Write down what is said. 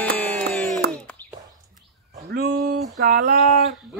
Blue color.